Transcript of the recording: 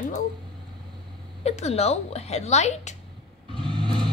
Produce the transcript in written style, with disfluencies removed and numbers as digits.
It's no headlight.